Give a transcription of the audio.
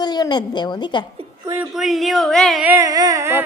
નથી દેવું દીકા. કુલકુલિયું.